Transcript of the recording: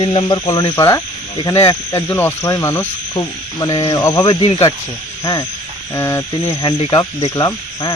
3 নম্বর colony পাড়া, এখানে একজন অসহায় মানুষ খুব মানে অভাবে দিন কাটছে। হ্যাঁ, তিনি হ্যান্ডিক্যাপ দেখলাম। হ্যাঁ।